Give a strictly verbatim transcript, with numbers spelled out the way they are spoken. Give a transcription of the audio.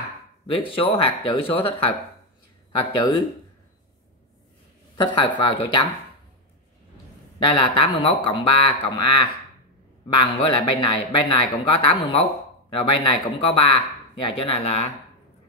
Viết số hoặc chữ số thích hợp hoặc chữ thích hợp vào chỗ chấm. Đây là tám mươi mốt cộng ba cộng A bằng với lại bên này, bên này cũng có tám mươi mốt, rồi bên này cũng có ba. Giờ chỗ này là.